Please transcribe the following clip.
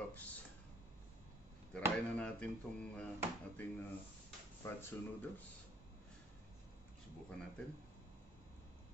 Oops. Tirahin na natin itong ating Fatsu noodles. Subukan natin.